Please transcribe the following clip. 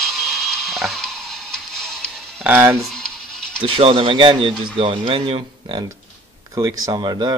And to show them again, you just go in menu and click somewhere there.